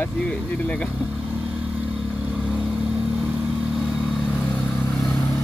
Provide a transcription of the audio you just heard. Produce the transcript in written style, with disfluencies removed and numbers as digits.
Judulnya kau.